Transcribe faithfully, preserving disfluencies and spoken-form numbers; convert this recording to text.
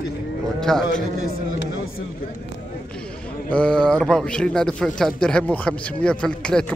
وتاك. أربعة وعشرين ألف تاع الدرهم وخمسمية في الثلاث.